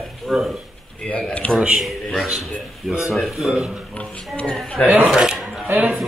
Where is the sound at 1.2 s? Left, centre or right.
Centre.